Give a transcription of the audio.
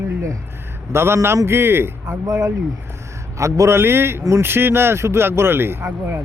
দাদার নাম কি? আকবর আলী। আকবর আলী মুন্সি না শুধু আকবর আলী? আকবর।